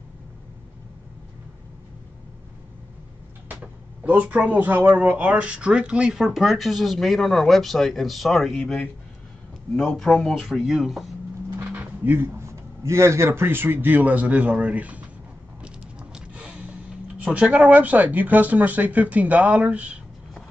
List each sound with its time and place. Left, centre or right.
4.0 s speech: centre
11.7 s speech: right
15.6 s a sound: centre
17.2 s speech: centre